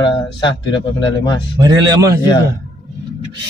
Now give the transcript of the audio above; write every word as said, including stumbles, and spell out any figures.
Satu dapat medali emas. Medali emas juga. Iya.